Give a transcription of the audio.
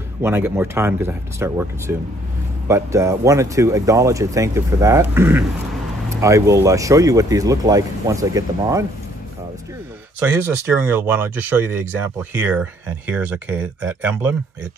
when I get more time because I have to start working soon. But wanted to acknowledge and thank them for that. I will show you what these look like once I get them on. So here's a steering wheel one. I'll just show you the example here. And here's, okay, that emblem. It